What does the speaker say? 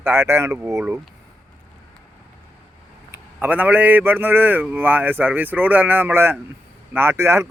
താഴോട്ടേ അങ്ങോട്ട് പോവുള്ളൂ. അപ്പോൾ നമ്മൾ ഇവിടുന്ന് ഒരു സർവീസ് റോഡ് പറഞ്ഞാൽ നമ്മളെ നാട്ടുകാർക്ക്.